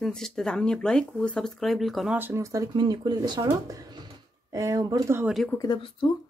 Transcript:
تنسيش تدعميني ب like و subscribe للقناة عشان يوصلك مني كل الإشعارات. وبرده هوريكم كده، بصوا.